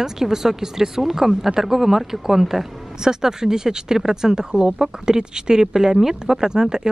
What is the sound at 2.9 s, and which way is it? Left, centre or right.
Speech, right.